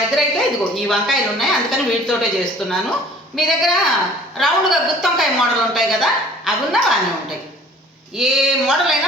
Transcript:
దగ్గర అయితే ఇదిగో ఈ వంకాయలు ఉన్నాయి, అందుకని వీటితోటే చేస్తున్నాను. మీ దగ్గర రౌండ్గా గుత్తొంకాయ మోడల్ ఉంటాయి కదా, అవి ఉన్నా బాగానే ఉంటాయి. ఏ మోడల్ అయినా.